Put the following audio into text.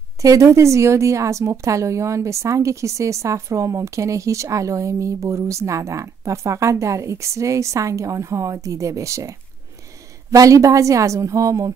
تعداد زیادی از مبتلایان به سنگ کیسه صفرا ممکنه هیچ علائمی بروز ندن و فقط در X-ray سنگ آنها دیده بشه. ولی بعضی از اونها.